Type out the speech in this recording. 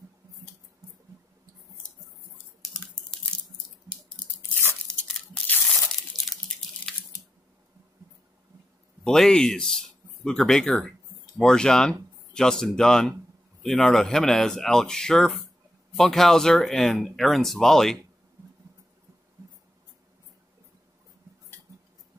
Blaze, Luker Baker, Morjan, Justin Dunn, Leonardo Jimenez, Alex Scherf, Funkhauser, and Aaron Civale.